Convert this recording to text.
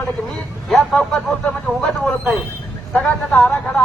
मी या चौकात बोलतोय म्हणजे उगाच बोलत नाही. सगळा त्याचा आराखडा.